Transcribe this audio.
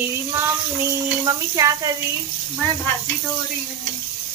मेरी mummy, mummy क्या कर रही? मैं भाजी धो रही हूँ।